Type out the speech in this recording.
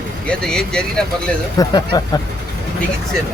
ఏదో ఏం జరిగినా పర్లేదు, తెగించాను.